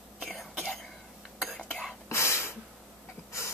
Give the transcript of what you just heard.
Get him getting good cat.